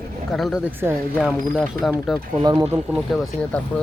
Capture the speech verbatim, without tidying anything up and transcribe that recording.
কাঁঠালটা দেখছেন, এই যে আমগুলো, আসলে আমটা খোলার মতন কোনো ক্যাপাসিটি নেই, তারপরে।